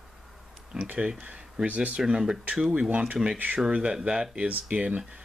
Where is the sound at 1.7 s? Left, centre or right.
Right.